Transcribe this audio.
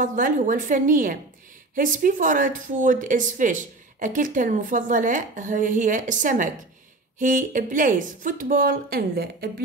هو الفنية. His favorite food is fish. أكلته المفضلة هي السمك. He plays football in the.